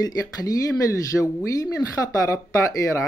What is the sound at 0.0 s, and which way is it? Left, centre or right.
Speech, left.